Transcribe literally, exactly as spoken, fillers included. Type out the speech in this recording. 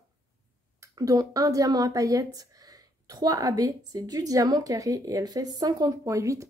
dont un diamant à paillettes, trois A B, c'est du diamant carré et elle fait cinquante point huit.